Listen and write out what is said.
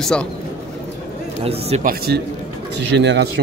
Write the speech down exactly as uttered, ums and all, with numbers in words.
Ça. Vas-y, c'est parti. Petite génération.